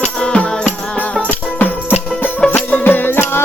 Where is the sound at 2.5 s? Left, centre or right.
Left.